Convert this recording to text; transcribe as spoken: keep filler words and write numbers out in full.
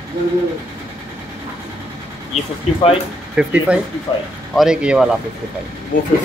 ये fifty five, fifty five और एक ये वाला फिफ्टी फाइव। वो।